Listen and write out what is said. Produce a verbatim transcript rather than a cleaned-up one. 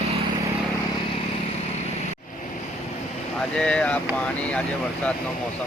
આજે આ પાણી, આજે વરસાદનો મોસમ.